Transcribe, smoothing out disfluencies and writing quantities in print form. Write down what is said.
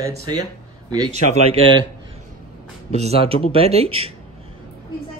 Beds here. We each have like a, what is that, double bed each?